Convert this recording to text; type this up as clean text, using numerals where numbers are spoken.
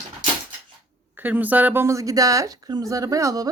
Kırmızı arabamız gider. Kırmızı arabayı al baba.